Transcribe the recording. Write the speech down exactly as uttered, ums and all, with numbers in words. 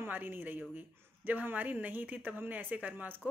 हमारी नहीं रही होगी। जब हमारी नहीं थी तब हमने ऐसे कर्मास को।